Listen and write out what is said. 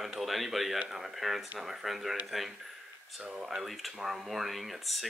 I haven't told anybody yet, not my parents, not my friends or anything. So I leave tomorrow morning at 6.